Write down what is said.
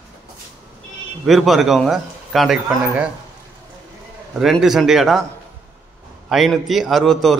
விருப்பம் இருக்கவங்க காண்டாக்ட் பண்ணுங்கள். 2 சென்ட் இடம், 561.